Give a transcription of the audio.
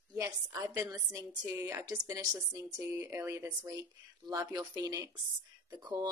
Yes, I've just finished listening to earlier this week, Love Your Phoenix, The Core